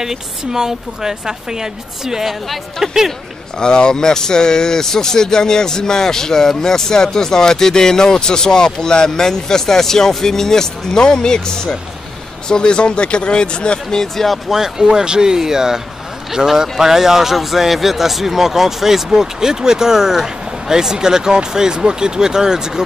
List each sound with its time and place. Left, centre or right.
0.0 s speech: centre
2.4 s speech: centre
3.5 s speech: left
14.5 s speech: centre